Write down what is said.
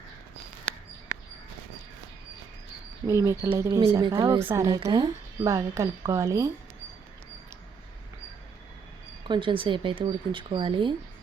Mill మేకర్లు అయితే వేసాక ఒకసారి అయితే బాగా కలుపుకోవాలి. కొంచెం సేపు అయితే ఉడికించుకోవాలి.